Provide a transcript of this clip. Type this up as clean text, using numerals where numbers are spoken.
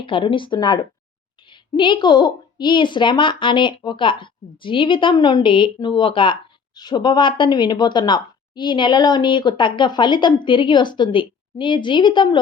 కరుణిస్తున్నాడు. నీకు ఈ శ్రమ అనే ఒక జీవితం నుండి నువ్వు ఒక శుభవార్తను వినబోతున్నావు. ఈ నెలలో నీకు తగ్గ ఫలితం తిరిగి వస్తుంది. నీ జీవితంలో.